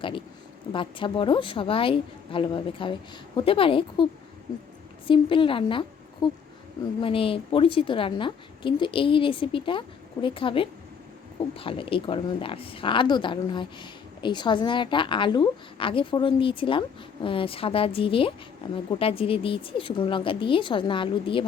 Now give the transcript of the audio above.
বাচ্চা বড় সবাই ভালোভাবে খাবে। হতে পারে খুব সিম্পল রান্না, খুব মানে পরিচিত রান্না, কিন্তু এই রেসিপিটা করে খাবেন, খুব ভালো এই গরমের মধ্যে, আর স্বাদও দারুণ হয়। এই সজনা ডাঁটা আলু আগে ফোড়ন দিয়েছিলাম, সাদা জিরে, আমার গোটা জিরে দিয়েছি, শুকনো লঙ্কা দিয়ে সজনা আলু দিয়ে।